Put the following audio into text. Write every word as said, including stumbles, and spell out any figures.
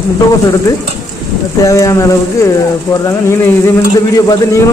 முட்டைக்கோஸ் எடுத்து தேவையான அளவுக்கு போடுறாங்க. நீங்களும் இது இந்த வீடியோ பார்த்து நீங்களும்.